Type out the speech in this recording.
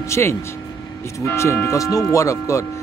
Change. It will change because no word of God.